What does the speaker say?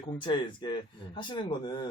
공채 이렇게 네. 하시는 거는.